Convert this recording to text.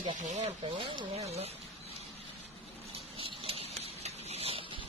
อยากให้งามก็งามงามเนาะ